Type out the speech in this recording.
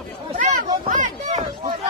Bravo, haide!